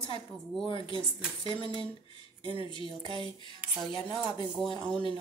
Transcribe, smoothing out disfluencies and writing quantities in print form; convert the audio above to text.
Type of war against the feminine energy, okay? So y'all know I've been going on and